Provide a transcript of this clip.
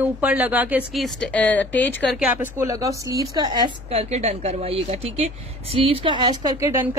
ऊपर लगा के इसकी अटैच करके आप इसको लगाओ, स्लीव्स का एस करके डन करवाइएगा, ठीक है। स्लीव्स का एस करके डन।